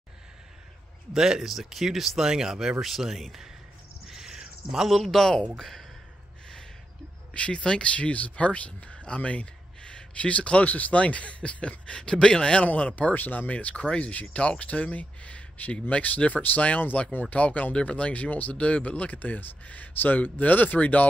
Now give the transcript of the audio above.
That is the cutest thing I've ever seen. My little dog, she thinks she's a person. I mean, she's the closest thing to being an animal and a person. I mean, it's crazy. She talks to me. She makes different sounds like when we're talking on different things she wants to do. But look at this. So the other three dogs.